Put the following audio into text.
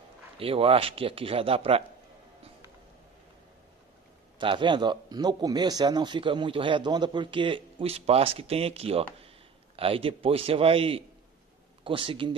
Eu acho que aqui já dá pra... Tá vendo? Ó? No começo ela não fica muito redonda porque o espaço que tem aqui, ó. Aí depois você vai conseguindo.